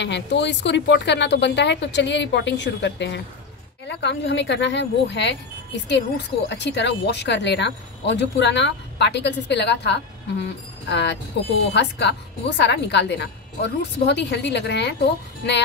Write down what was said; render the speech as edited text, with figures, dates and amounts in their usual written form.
हैं, तो इसको रिपोर्ट करना तो बनता है। तो चलिए रिपोर्टिंग शुरू करते हैं। पहला काम जो हमें करना है वो है इसके रूट्स को अच्छी तरह वॉश कर लेना और जो पुराना पार्टिकल्स इस पे लगा था कोको हस्क का, वो सारा निकाल देना। और रूट्स बहुत ही हेल्दी लग रहे हैं, तो नया।